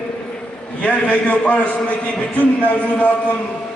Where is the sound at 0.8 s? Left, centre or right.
Left.